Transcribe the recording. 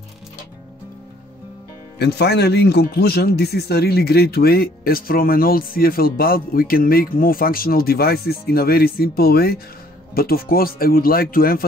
And finally, in conclusion, this is a really great way, as from an old CFL bulb we can make more functional devices in a very simple way. But of course I would like to emphasize